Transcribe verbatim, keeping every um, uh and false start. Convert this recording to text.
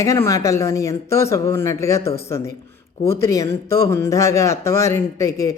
మేఘన మాటల్లోని ఎంతో సబబున్నట్లుగా తోస్తుంది. కూతురు ఎంతో హుందాగా అత్తవారింటికి.